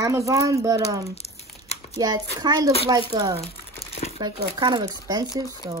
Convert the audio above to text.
Amazon, but yeah, it's kind of like a kind of expensive, so.